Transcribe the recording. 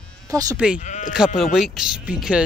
Possibly a couple of weeks, because